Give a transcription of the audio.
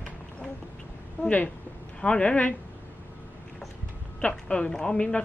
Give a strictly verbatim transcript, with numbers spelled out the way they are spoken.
Cái gì? Thôi để đi. Trời ơi, bỏ miếng đó.